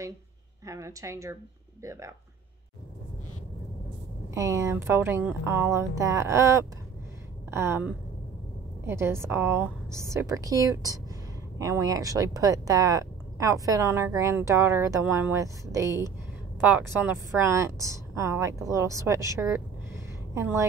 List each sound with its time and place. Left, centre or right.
0.7 s a woman's voice: centre
4.3 s a woman's voice: centre